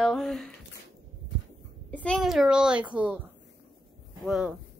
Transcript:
This thing is really cool. Whoa.